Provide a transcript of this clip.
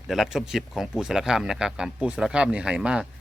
ได้รับชมคลิปของปู่สารคามนะครับของปู่สารคามนี่ให้มา